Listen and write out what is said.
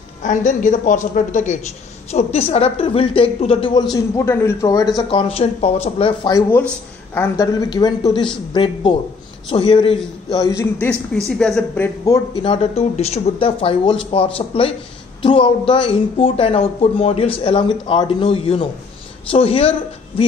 And then give the power supply to the gates. So this adapter will take 230 volts input and will provide us a constant power supply of 5 volts, and that will be given to this breadboard. So here is using this PCB as a breadboard in order to distribute the 5 volts power supply throughout the input and output modules along with Arduino Uno. So here we